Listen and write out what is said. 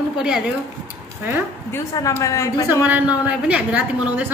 परिहाल्यो है। दिउँसो नमनाए। दिउँसो मनाए नमनाए पनि हामी राति मनाउँदैछौँ।